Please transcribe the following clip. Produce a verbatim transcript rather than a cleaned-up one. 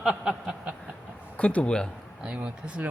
그건 또 뭐야? 아니 뭐 테슬라.